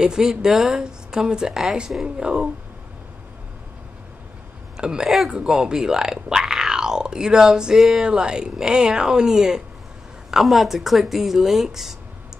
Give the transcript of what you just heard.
If it does come into action, yo, America gonna be like, wow. You know what I'm saying? Like, man, I don't even, I'm about to click these links.